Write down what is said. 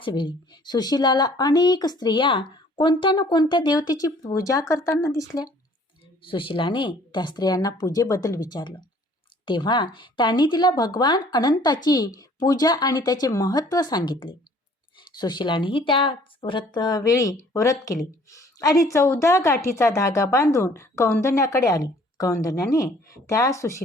वेळी सुशीलाला अनेक स्त्रिया कोणत्या ना कोणत्या देवतेची पूजा करताना दिसल्या. सुशीलाने त्या स्त्रियांना पूजेबद्दल विचारलं, तेव्हा त्यांनी तिला भगवान अनंताची पूजा आणि त्याचे महत्त्व सांगितले. सुशीलानेही त्या व्रत वेळी व्रत केले आणि 14 गाठीचा धागा बांधून कौंदण्याकडे आली. कौंदण्याने त्या सुशीला.